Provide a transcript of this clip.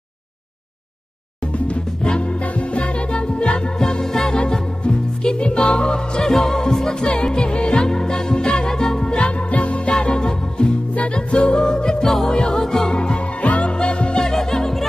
Ram dam daradam, ram dam daradam, skini momče rosno cveke, ram dam daradam, ram dam daradam, za da cuti tvoj oko. Ram dam daradam.